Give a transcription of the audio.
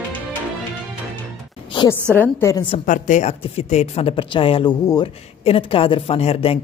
Gisteren tijdens een partijactiviteit van de Pertjajah Luhur in het kader van herdenking.